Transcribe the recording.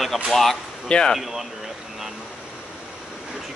Like a block with steel under it, and then, which you